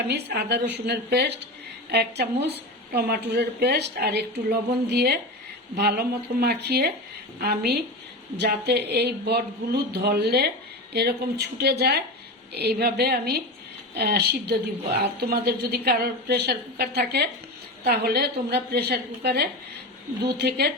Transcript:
চামচ আদা রসুনের পেস্ট, 1 চামচ টমাটোরের পেস্ট আর একটু লবণ দিয়ে ভালো মতো মাখিয়ে আমি যাতে এই বটগুলো ধরলে এরকম ছুটে যায় এইভাবে আমি সিদ্ধ দিব। আর তোমাদের যদি কারোর প্রেশার কুকার থাকে তাহলে তোমরা প্রেশার কুকারে 2 থেকে